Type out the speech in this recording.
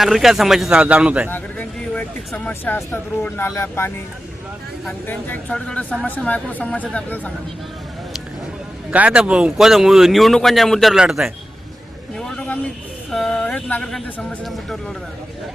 नागरिकांना समस्या जाणवत आहे? नागरिकांची वैयक्तिक समस्या असतात, रोड, नाल्या, पाणी आणि त्यांच्या एक छोट्या छोट्या समस्या, मायक्रो समस्या ते आपल्याला सांगा. काय आता कोणत्या निवडणुकांच्या मुद्द्यावर लढत आहे? निवडणूक आम्ही हेच नागरिकांच्या समस्येच्या मुद्द्यावर लढत आहे.